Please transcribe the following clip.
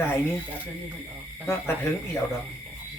ได้นี่ จับแล้วนี่มันออก เนาะแต่ถึงเอี่ยวดอก